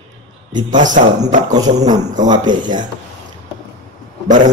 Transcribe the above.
Di pasal 406 KUHP ya. Barang